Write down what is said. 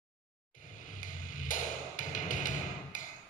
(no speech)